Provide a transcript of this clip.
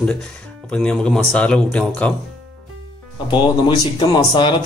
അപ്പോൾ ഇനി നമുക്ക് മസാല കൂട്ടി നോക്കാം. അപ്പോൾ നമുക്ക് ചിക്കൻ മസാല.